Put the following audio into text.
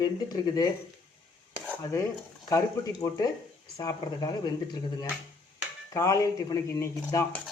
வெந்துட்டுருக்குது. அது கருப்பட்டி போட்டு சாப்பிட்றதுக்காக வெந்துட்டுருக்குதுங்க. காலையில் டிஃபனுக்கு இன்றைக்கி தான்.